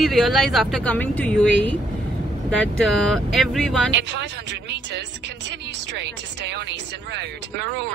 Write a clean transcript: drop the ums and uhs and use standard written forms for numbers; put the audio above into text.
Realize after coming to UAE that everyone In 500 meters, continue straight to stay on Eastern Road, Muroor.